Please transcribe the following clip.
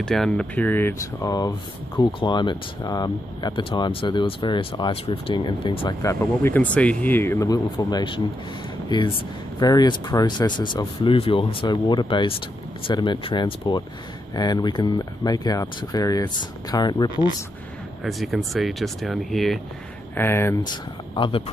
Down in a period of cool climate at the time, so there was various ice rifting and things like that. But what we can see here in the Wilton Formation is various processes of fluvial, so water-based sediment transport, and we can make out various current ripples, as you can see just down here, and other